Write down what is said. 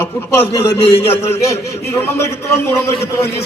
Footpath మీద మీరు ఏం చేస్తారంటే ఈ 200కి ఇస్తాం, 300కి ఇస్తామని.